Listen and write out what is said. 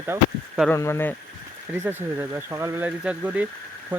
তাও কারণ মানে রিচার্জ হয়ে যাবে। আর সকালবেলায় রিচার্জ করি ফোন।